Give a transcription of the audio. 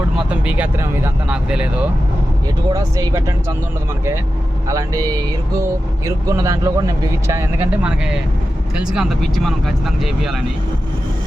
Road మొత్తం బీకేస్తారేమో, ఇదంతా నాకు తెలియదు. ఎటు కూడా చేయి పెట్టండి చందు ఉండదు మనకి. అలాంటి ఇరుక్కున్న దాంట్లో కూడా నేను బిగించా, ఎందుకంటే మనకి తెలుసుగా అంత పిచ్చి మనం ఖచ్చితంగా చేపియాలని.